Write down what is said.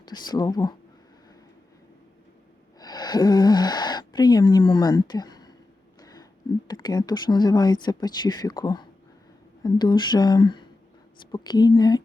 Те слово. Приємні моменти. Таке, то, що називається pacifico. Дуже спокійне.